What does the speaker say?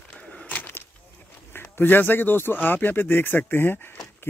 तो जैसा कि दोस्तों आप यहाँ पे देख सकते हैं कि